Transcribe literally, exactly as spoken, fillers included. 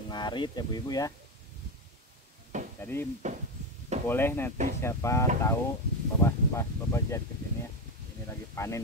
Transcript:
Ngarit ya Bu Ibu ya. Jadi boleh nanti siapa tahu Bapak pas Bapak jadi ke sini ya. Ini lagi panen.